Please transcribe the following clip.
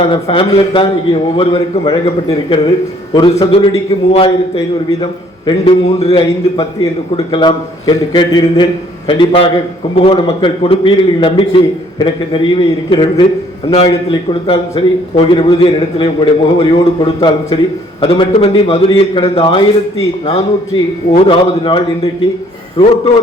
ஃபேம்லெட் தான் இங்கே ஒவ்வொருவருக்கும் வழங்கப்பட்டிருக்கிறது. ஒரு சதுரடிக்கு 3500 வீதம் 2, 3, 5, 10 என்று கொடுக்கலாம் என்று கேட்டிருந்தேன். கண்டிப்பாக கும்பகோணம் மக்கள் கொடுப்பீர்கள் என்ற நம்பிக்கை எனக்கு நிறையவே இருக்கிறது. அண்ணாயிடத்திலே கொடுத்தாலும் சரி, போகிற பொழுது என்னிடத்திலே உங்களுடைய முகவரியோடு கொடுத்தாலும் சரி. அது மட்டுமன்றி மதுரையில் கடந்த 1401வது நாள் இன்றைக்கு ரோட்டோ.